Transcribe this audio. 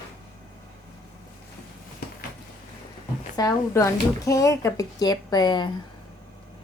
สาวอุดร UK ก็ไปเก็บไป